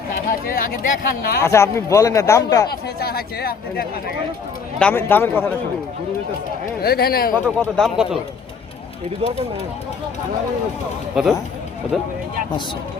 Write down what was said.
আগে দেখান না। আচ্ছা, আপনি বলেন না দামটা। দামের কথাটা শুনি। কত কত দাম কত? কত কত? 500।